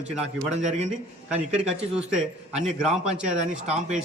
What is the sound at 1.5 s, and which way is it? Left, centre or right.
Speech, centre.